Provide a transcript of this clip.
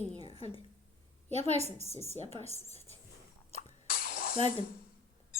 Ya hadi. Yaparsınız siz, yaparsınız hadi. Verdim.